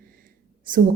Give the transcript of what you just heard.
So.